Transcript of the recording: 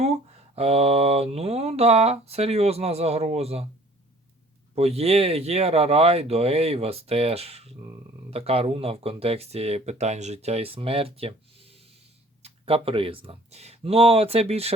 Ну да, серйозна загроза. По Єра, Райдо, Ейвас теж така руна в контексті питань життя і смерті. Капризна. Ну, це більше.